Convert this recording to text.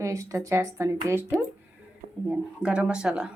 Paste చేస్తాను. ఈ paste garam masala.